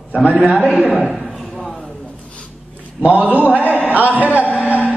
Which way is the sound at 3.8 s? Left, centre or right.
Right.